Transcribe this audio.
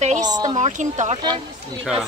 Face, the marking darker. Okay.